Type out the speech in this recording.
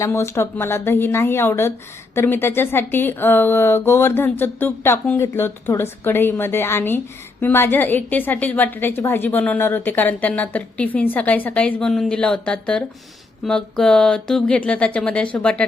Most of मला दही नाही आवडत, तर मी त्याच्यासाठी गोवर्धनचं तूप टाकून घेतलं होतं थोडंसं कढईमध्ये. आणि मी माझ्या एकटेसाठीच बटाट्याची भाजी बनवणार होते, कारण त्यांना तर टिफिन सकाळी सकाळीच बनवून दिला होता. तर मग तूप घेतलं, त्याच्यामध्ये असे बटाटे.